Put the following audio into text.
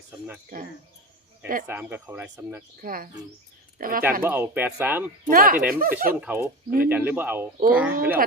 สำนัก ค่ะ 83ก็เขาหลายสำนัก ค่ะ อืม แต่ว่า อาจารย์บ่เอา83เพราะว่าที่ไหนมันไปชนเขาอาจารย์เลยบ่เอา โอ้ ก็เลยเอา